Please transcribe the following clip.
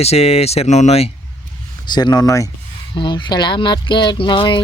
Si Sir Nonoy. Sir Nonoy. Salamat gid, Noy.